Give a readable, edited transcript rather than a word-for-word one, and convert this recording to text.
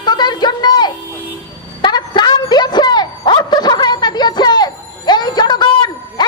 তোদের জন্য তারা ত্রাণ দিয়েছে, অর্থ সহায়তা দিয়েছে। এই জনগণ।